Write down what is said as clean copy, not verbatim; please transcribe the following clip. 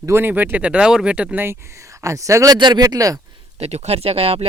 दोन्ही भेटले तर ड्रायव्हर भेटत नाही आणि सगळंच जर भेटलं तर तो खर्च काय आपल्या.